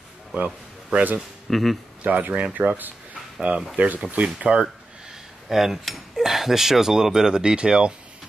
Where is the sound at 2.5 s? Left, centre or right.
Right.